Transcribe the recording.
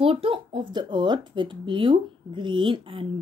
Photo of the earth with blue, green and